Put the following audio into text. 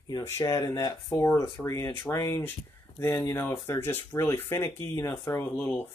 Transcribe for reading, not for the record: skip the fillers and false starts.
You know, shad in that 4 to 3 inch range. Then, you know, if they're just really finicky, you know, throw a little